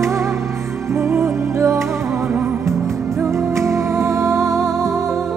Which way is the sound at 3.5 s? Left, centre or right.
Right.